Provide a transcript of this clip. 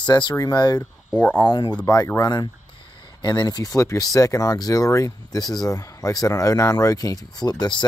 Accessory mode or on with the bike running. And then if you flip your second auxiliary, this is a, like I said, an 09 Roadking. If you flip the